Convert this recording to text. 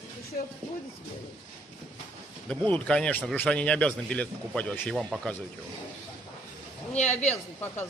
Еще будете бегать? Да будут, конечно, потому что они не обязаны билет покупать вообще и вам показывать его. Не обязан показывать.